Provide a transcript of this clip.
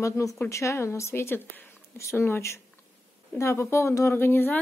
Одну включаю, она светит всю ночь. Да, по поводу организации.